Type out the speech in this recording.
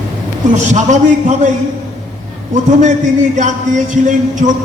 তো স্বাভাবিকভাবেই প্রথমে তিনি ডাক দিয়েছিলেন।